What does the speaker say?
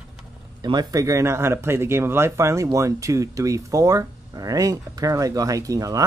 Am I figuring out how to play the game of life finally? 1, 2, 3, 4. All right. Apparently I go hiking a lot.